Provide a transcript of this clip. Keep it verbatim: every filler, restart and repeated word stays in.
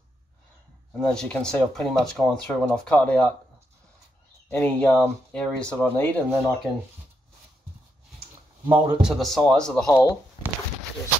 And as you can see, I've pretty much gone through and I've cut out any um, areas that I need, and then I can mold it to the size of the hole.